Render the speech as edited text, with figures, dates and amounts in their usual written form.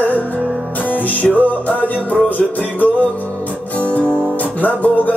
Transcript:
Еще один прожитый год на Бога.